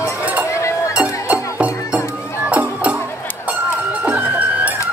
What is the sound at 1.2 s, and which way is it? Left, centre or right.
Music, right.